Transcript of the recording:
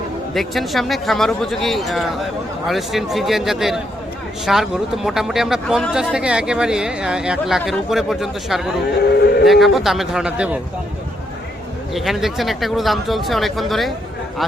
দেখছেন সামনে খামার উপযোগী হলস্টিন ফ্রিজিয়ান জাতের ষাঁড় গরু। তো মোটামুটি আমরা 50 থেকে একেবারে 1 লাখের উপরে পর্যন্ত ষাঁড় গরু দেখাবো, দামে ধারণা দেবো। এখানে দেখছেন একটা গরু দাম চলছে অনেকক্ষণ ধরে।